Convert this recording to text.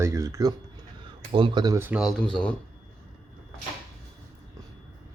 İyi gözüküyor. Ohm kademesini aldığım zaman.